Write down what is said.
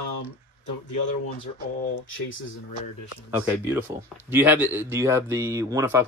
The other ones are all chases and rare editions. Okay, beautiful. Do you have it? Do you have the 1 of 5?